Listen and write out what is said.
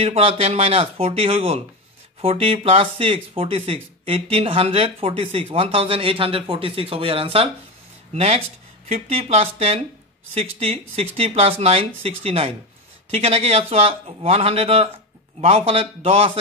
পৰা 10 মাইনাছ 40 হৈ গ'ল। 40 plus 6, 46, 1846, 1846 হ'ব ইয়াৰ answer. Next, 50 plus 10, 60, 60 plus 9, 69। ঠিক সেনেকৈ ইয়াত চোৱা, 100ৰ বাওঁফালে 10 আছে।